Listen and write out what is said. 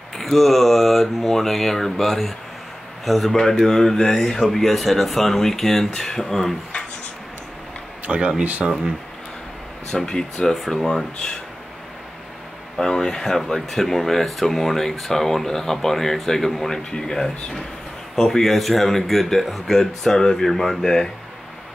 Good morning, everybody. How's everybody doing today? Hope you guys had a fun weekend. I got me some pizza for lunch. I only have like 10 more minutes till morning, so I wanted to hop on here and say good morning to you guys. Hope you guys are having a good day, a good start of your Monday.